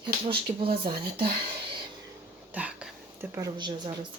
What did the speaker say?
Я трошки була зайнята. Так, тепер вже зараз.